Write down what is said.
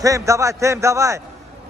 Темп давай, темп давай.